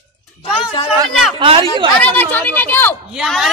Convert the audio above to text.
भाई साहब आ रही है। अरे भाई चाउमीन लेके आओ। ये हमारे।